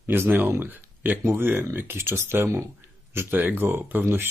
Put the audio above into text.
Nieznajomych. Jak mówiłem jakiś czas temu, że ta jego pewność.